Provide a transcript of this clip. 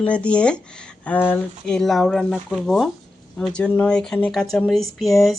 দিয়ে আর এই লাউ রান্না করব। ওই জন্য এখানে কাঁচামরিচ, পেঁয়াজ।